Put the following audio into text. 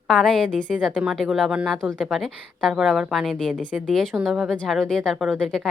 পাড়াইয়ে দিছি যাতে মাটিগুলো আবার না তুলতে পারে। তারপর আবার পানি দিয়ে দিছি, দিয়ে সুন্দরভাবে ঝাড়ু দিয়ে তারপর ওদেরকে।